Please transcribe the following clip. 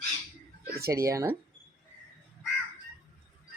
ഒരു ചെടിയാണ്.